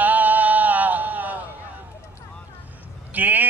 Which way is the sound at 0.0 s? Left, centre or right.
Right.